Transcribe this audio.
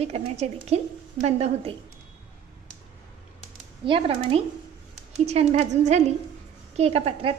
करण्याचे देखील बंद होते. याप्रमाणे ही छान भाजून झाली की एका पात्रात.